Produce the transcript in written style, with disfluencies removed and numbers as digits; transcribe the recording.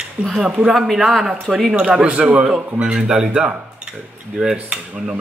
Ma pure a Milano, a Torino, dappertutto. Forse come mentalità è diversa, secondo me.